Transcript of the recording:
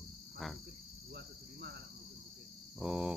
Bukit 275 kalau bukit-bukit. Oh.